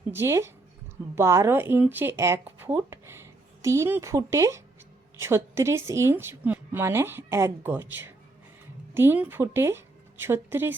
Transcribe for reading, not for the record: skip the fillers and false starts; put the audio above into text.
যে 12 ইঞ্চি 1 ফুট, 3 ফুটে 36 ইঞ্চ মানে 1 গজ, 3 ফুটে 36।